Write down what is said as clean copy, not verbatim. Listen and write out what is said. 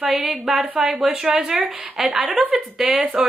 Mattifying Moisturizer, and I don't know if it's this or